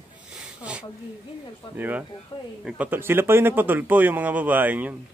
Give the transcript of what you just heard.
Kakagigil, Di ba? nagpatulpo pa eh. Sila pa yung nagpatulpo, yung mga babaeng yun.